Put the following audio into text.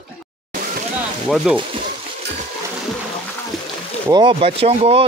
వద్దు. ఓ బచ్చోं को.